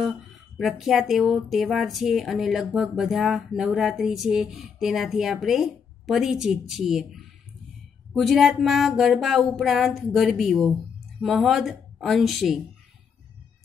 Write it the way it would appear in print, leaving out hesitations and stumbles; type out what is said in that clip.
પ્રખ્યાત એવો તહેવાર છે અને લગભગ બધા નવરાત્રિ છે તેનાથી આપણે પરિચિત છીએ. ગુજરાતમાં ગરબા ઉપરાંત ગરબીઓ મહદ અંશે.